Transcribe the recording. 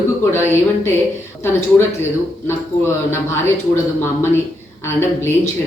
కూడా ఏమంటే తను చూడట్లేదు, నా భార్య చూడదు మా అమ్మని అని అంటే బ్లేమ్ చేయడం.